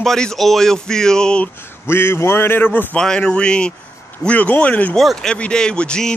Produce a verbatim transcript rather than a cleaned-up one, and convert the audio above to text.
Somebody's oil field. We weren't at a refinery. We were going to work every day with jeans.